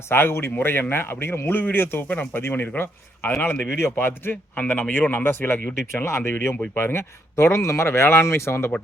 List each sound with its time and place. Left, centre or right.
0.1 s a man's voice: left
2.0 s speech: left
2.4 s speech: left
5.9 s a man's voice: left